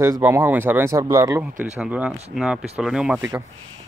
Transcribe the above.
Entonces vamos a comenzar a ensamblarlo utilizando una pistola neumática.